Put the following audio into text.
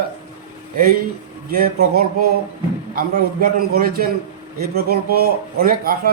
এই যে প্রকল্প আমরা উদ্ঘাটন করেছেন, এই প্রকল্প অনেক আশা।